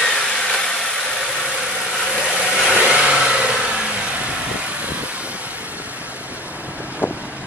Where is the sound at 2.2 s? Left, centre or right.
Centre.